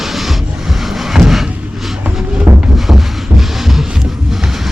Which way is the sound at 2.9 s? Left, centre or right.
Centre.